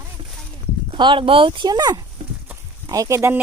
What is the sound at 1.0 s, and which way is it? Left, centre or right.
Speech, right.